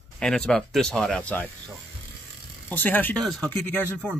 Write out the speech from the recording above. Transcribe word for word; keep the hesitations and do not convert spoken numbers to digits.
And it's about this hot outside, so we'll see how she does. I'll keep you guys informed.